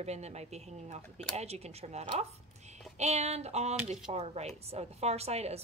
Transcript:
Ribbon that might be hanging off of the edge, you can trim that off. And on the far right, so the far side as